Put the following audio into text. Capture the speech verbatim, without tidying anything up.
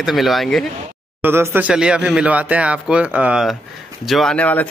तो मिलवाएंगे। तो दोस्तों चलिए अभी मिलवाते हैं आपको जो आने वाले।